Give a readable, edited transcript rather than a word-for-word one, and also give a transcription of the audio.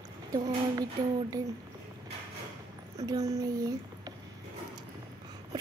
तो अभी तो होटल में ये।